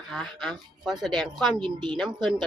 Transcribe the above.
คะ อ่ะ ขอแสดงความยินดีนำเพิ่น